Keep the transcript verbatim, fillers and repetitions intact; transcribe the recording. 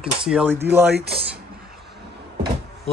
You can see L E D lights.